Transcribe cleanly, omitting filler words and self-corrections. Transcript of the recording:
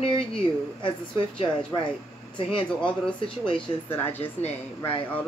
Near you as a swift judge, right, to handle all of those situations that I just named, right? All